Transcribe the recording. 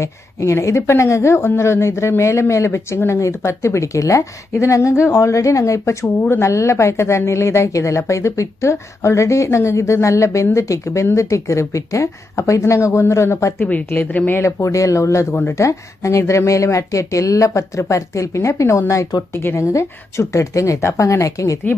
ഇങ്ങനെ. ഇതിപ്പോൾ ഞങ്ങൾക്ക് ഒന്നരൊന്ന് ഇതിന് മേലെ മേലെ വെച്ചെങ്കിൽ ഞങ്ങൾ ഇത് പത്തി പിടിക്കില്ല. ഇത് ഞങ്ങൾക്ക് ഓൾറെഡി ഞങ്ങൾ ഇപ്പോൾ ചൂട് നല്ല പഴക്ക തണ്ണിയിൽ ഇതാക്കിയതല്ല. അപ്പോൾ ഇത് പിട്ട് ഓൾറെഡി ഞങ്ങൾക്ക് ഇത് നല്ല ബെന്തിട്ടിക്കറി പിട്ട്. അപ്പോൾ ഇത് ഞങ്ങൾക്ക് ഒന്നരൊന്ന് പത്തി പിടിക്കില്ല. ഇതിന് മേലെ പൊടിയെല്ലാം ഉള്ളത് കൊണ്ടിട്ട് ഞങ്ങൾ ഇതിന് മേലെ അട്ടി അട്ടി എല്ലാ പത്ത് പരത്തിയിൽ പിന്നെ പിന്നെ ഒന്നായിട്ട് ഒട്ടിക്ക് ഞങ്ങൾക്ക് ചുട്ടെടുത്തേം കഴിത്താം. അപ്പം അങ്ങനെ ആക്കി കഴിത്ത്. ഈ.